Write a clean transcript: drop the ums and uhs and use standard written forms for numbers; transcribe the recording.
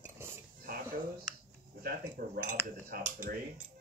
Tacos, which I think were robbed of the top three.